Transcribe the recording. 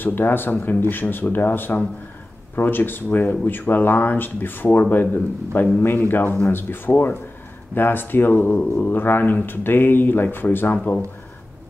So there are some conditions, so there are some projects which were launched before by many governments before. They are still running today, like for example,